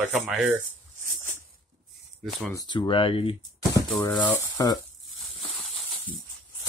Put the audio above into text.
I cut my hair. This one's too raggedy. Throw it out.